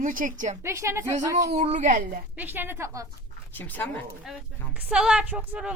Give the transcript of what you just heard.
Bunu çekeceğim. 5 tane takla. Gözüme uğurlu geldi. 5 tane takla at. Kim, sen mi? Evet. Kısalar çok zor.